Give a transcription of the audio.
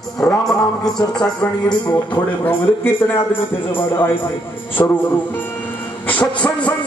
राम नाम की चर्चा करनी ये भी बहुत थोड़े पाओगे। कितने आदमी थे जब आए थे शुरू में सत्संग।